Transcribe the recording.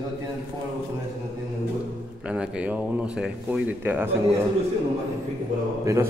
No tiene el polvo, con eso no tiene el hueco. Plana que yo uno se descuida y te hacen huevo. Solución, nomás le pico por abajo. Pero